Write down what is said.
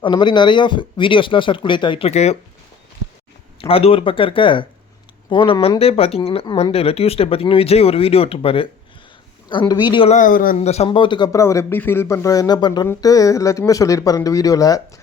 அந்த மாதிரி நிறையா வீடியோஸ்லாம் சர்க்குலேட் ஆகிட்டுருக்கு. அது ஒரு பக்கம் இருக்க, போன மண்டே பார்த்தீங்கன்னா, மண்டேல டியூஸ்டே பார்த்தீங்கன்னா விஜய் ஒரு வீடியோ விட்டுருப்பார். அந்த வீடியோவில் அவர் அந்த சம்பவத்துக்கு அப்புறம் அவர் எப்படி ஃபீல் பண்ணுறார், என்ன பண்ணுறன்ட்டு எல்லாத்தையுமே சொல்லியிருப்பார் அந்த வீடியோவில்.